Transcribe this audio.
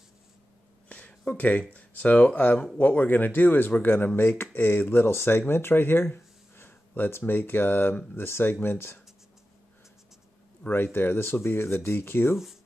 Okay, so what we're going to do is we're going to make a little segment right here. Let's make the segment right there. This will be the DQ.